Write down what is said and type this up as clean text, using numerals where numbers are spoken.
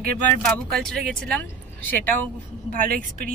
আগেরবার বাবু কালচারে গেছিলাম, সেটাও ভালো এক্সপিরিয়েন্স।